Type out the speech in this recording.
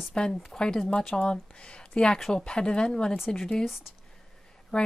Spend quite as much on the actual pet event when it's introduced. Right.